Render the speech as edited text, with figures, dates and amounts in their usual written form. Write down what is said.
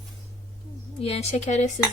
Yəni şəkəri siz